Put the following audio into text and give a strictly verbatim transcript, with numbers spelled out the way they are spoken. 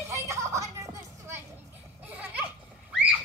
I go under the swing.